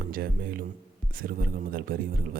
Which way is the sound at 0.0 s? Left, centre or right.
Right.